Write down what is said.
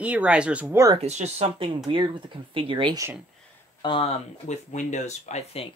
E-risers work. It's just something weird with the configuration with Windows, I think.